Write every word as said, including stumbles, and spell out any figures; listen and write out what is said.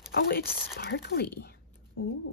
Oh, it's sparkly. Ooh.